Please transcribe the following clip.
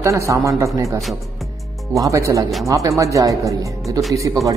है ना सामान रखने का सब, वहाँ पे चला गया। वहाँ पे मत जाया करिए, नहीं तो टीसी पकड़।